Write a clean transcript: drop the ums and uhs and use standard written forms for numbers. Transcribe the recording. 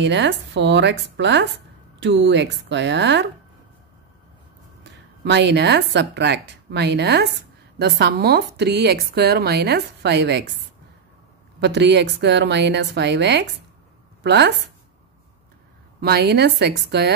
Minus 4x plus 2x square minus, subtract, minus the sum of 3x square minus 5x. അപ്പോൾ 3x square minus 5x plus minus x square.